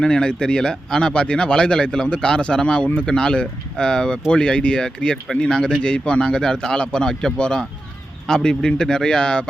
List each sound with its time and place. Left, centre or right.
0.0 s speech: centre